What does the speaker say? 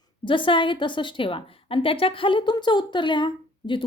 जसं आहे तसंच ठेवा आणि त्याच्या खाली तुमचं उत्तर लिहा जे.